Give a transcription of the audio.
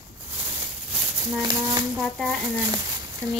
My mom bought that, and then for me